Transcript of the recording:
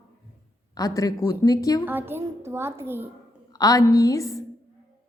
А трикутників? Один, два, три. А ніс?